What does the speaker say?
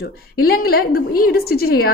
ഇല്ലെങ്കിൽ ഇത് ഈ ഒരു സ്റ്റിച്ച് ചെയ്യാതെ.